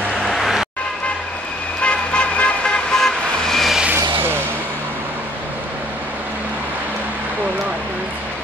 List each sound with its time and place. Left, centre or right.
0.1 s vehicle: centre
1.8 s vehicle: left; by 3.7 s centre
3.9 s vehicle: right